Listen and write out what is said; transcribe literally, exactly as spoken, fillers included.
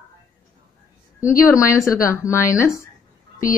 இங்கேயும் ஒரு மைனஸ் இருக்கா? மைனஸ்.